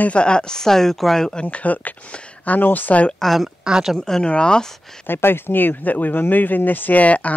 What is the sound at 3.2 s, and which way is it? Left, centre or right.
Speech, centre.